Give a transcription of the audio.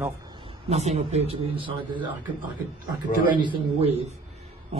Off. Nothing appeared to be inside there that I could do anything with.